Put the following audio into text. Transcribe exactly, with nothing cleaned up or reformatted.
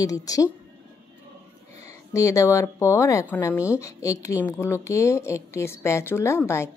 দিচ্ছি। দিয়ে দেওয়ার পর এখন আমি এই ক্রিমগুলোকে একটি স্প্যাচুলা বা।